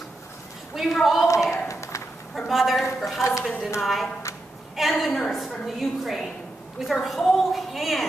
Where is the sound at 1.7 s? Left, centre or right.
Left.